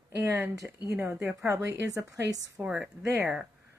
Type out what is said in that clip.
And, you know, there probably is a place for it there.